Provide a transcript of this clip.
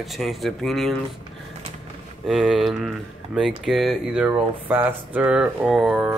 Change the pinions and make it either run faster or